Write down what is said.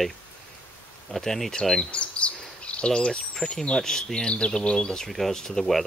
At any time. Although it's pretty much the end of the world as regards to the weather.